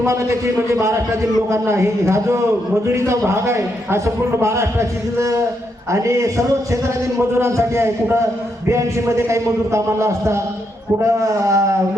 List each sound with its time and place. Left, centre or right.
0.0 s a man's voice: right